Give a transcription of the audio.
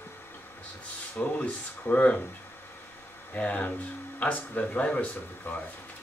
As it slowly squirmed and asked the drivers of the car.